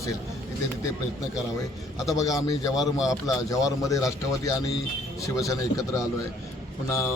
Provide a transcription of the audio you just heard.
असेल तिथे तिथे प्रयत्न करावे. आता बघा, आम्ही जव्हारमध्ये राष्ट्रवादी आणि शिवसेना एकत्र आलो आहे. पुन्हा.